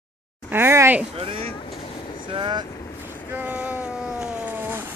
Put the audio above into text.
All right. Ready, set, go!